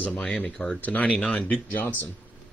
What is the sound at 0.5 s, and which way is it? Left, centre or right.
Speech, centre.